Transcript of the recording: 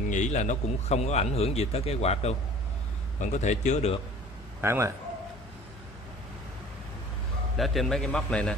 Nghĩ là nó cũng không có ảnh hưởng gì tới cái quạt đâu, vẫn có thể chứa được, phải không ạ? Đó, trên mấy cái móc này nè.